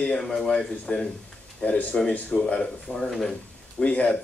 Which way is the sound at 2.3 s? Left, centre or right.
Left.